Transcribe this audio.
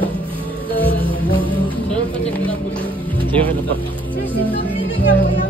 Sir, pacheck na lang po. Sige, okay na po.